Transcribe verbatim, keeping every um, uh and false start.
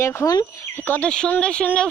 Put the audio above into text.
দেখুন কত সুন্দর সুন্দর।